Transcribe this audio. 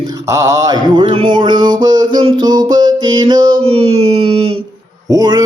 ஆயுள் முழுவதும் சுபதினம்.